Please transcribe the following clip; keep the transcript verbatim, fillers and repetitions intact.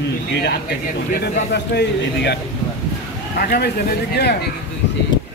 গেটে আটকাইছে তো। গেটের বাতাসটাই এদিকে। ফাঁকা পাইছেন এদিক দিয়ে। কিন্তু।